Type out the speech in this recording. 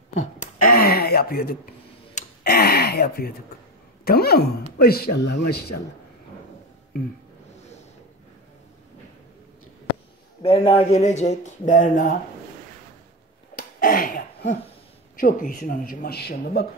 Yapıyorduk. Yapıyorduk. Tamam mı? Maşallah maşallah. Berna gelecek. Berna. Çok iyisin anacığım maşallah. Bak.